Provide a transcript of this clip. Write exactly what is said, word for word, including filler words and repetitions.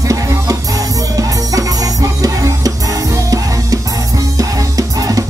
None of them possible.